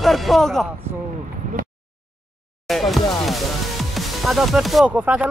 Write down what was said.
Per poco! Madonna, per poco, fratello.